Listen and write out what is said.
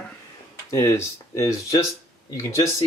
It is just, you can just see.